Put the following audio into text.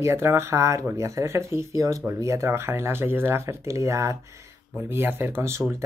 A trabajar, volví a hacer ejercicios, volví a trabajar en las leyes de la fertilidad, volví a hacer consultas.